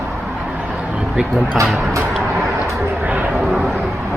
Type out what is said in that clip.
มีพริกน้ำปลา